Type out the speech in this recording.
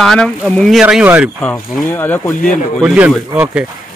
സാധനം മുങ്ങി ഇറങ്ങി വരും. കൊല്ലിയുണ്ട്. ഓക്കെ.